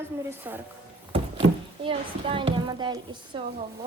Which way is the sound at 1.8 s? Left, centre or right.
Centre.